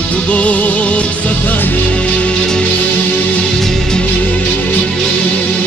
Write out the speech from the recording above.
Dhoksathani.